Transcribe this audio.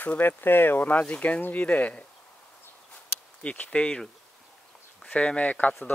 すべて同じ原理で生きている生命活動。